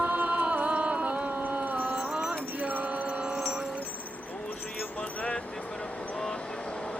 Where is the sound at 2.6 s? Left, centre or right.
Right.